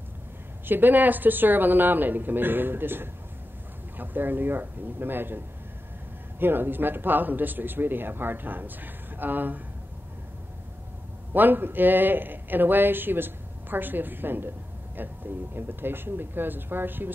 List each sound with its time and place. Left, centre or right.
0.7 s speech: right
6.4 s speech: right
11.3 s a woman's voice: right